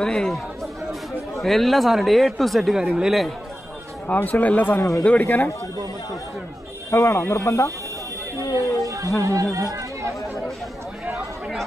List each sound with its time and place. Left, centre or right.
0.0 s speech: centre
4.1 s speech: left
6.9 s speech: left
8.5 s a sound: right
9.2 s speech: right